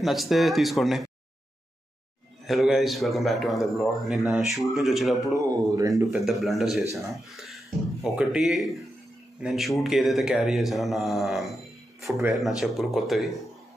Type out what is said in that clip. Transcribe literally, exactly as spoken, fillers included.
నచ్చితే తీసుకోండి. Hello guys, welcome back to another vlog. నిన్న షూట్ నుంచి వచ్చేటప్పుడు రెండు పెద్ద బ్లండర్స్ చేశాను. ఒకటి, నేను షూట్కి ఏదైతే క్యారీ చేశానో నా ఫుట్వేర్, నా చెప్పులు కొత్తవి.